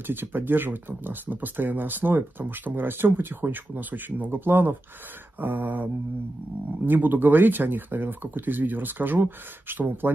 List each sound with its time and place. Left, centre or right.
0.0 s speech: right
6.9 s speech: right